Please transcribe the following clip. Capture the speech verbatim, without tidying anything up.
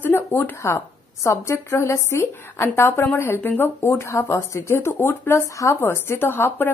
Would have, subject ରହିଲା C and ତାପରେ ଆମର helping verb Would have ଆସୁଛି। ଯେହେତୁ Would plus have ଆସୁଛି, ତ ହାଭ୍ ପରେ।